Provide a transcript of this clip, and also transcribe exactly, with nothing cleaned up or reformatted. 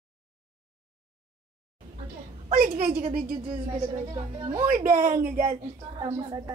Hola chicas y chicas de YouTube, espero que estén muy bien. Ya estamos acá.